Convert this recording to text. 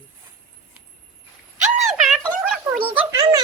അങ്ങനെ പാപ്പനും കൂടെ കൂടിയിട്ട് ആ.